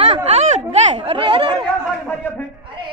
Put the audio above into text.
और गए। अरे अरे।